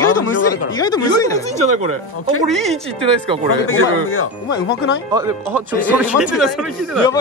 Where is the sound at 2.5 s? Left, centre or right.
Centre.